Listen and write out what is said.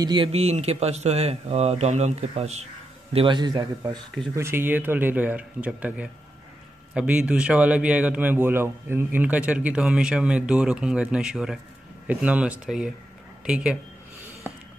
लिए अभी इनके पास तो है, डोमडोम के पास, देवाशीष दा के पास। किसी को चाहिए तो ले लो यार जब तक है। अभी दूसरा वाला भी आएगा तो मैं बोला हूँ, इनका चरखी तो हमेशा मैं दो रखूँगा, इतना श्योर है, इतना मस्त है ये, ठीक है।